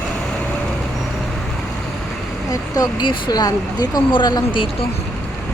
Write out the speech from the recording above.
Ito, Giftland. Dito, mura lang dito.